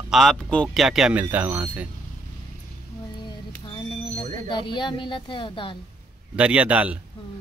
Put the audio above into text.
आपको क्या क्या मिलता है वहाँ से? वही रिफाइंड मिलत है, दरिया मिलत है और दाल। दरिया दाल। हाँ।